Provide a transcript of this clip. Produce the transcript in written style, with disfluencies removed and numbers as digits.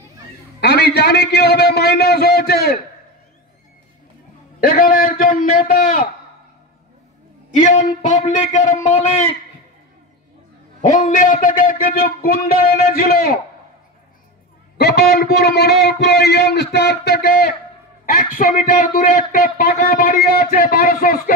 আমি জানি কি হবে মাইনাস হয়েছে। এখানে একজন নেতা, ইয়ন পাবলিকের মালিক, হলদিয়া থেকে কিছু গুন্ডা এনেছিল। গোপালপুর মনোহরপুর ইয়ংস্টার থেকে 100 মিটার দূরে একটা পাকা বাড়ি আছে, 1200।